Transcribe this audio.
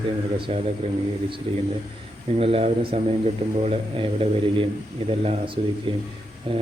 മൃഗശാല ക്രമീകരിച്ചിരിക്കുന്നത്. നിങ്ങളെല്ലാവരും സമയം കിട്ടുമ്പോൾ ഇവിടെ വരികയും ഇതെല്ലാം ആസ്വദിക്കുകയും.